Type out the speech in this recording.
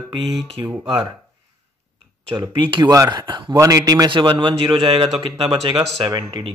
PQR। चलो PQR 180 में से 110 जाएगा तो कितना बचेगा? 70।